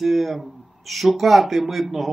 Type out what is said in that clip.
шукати митного.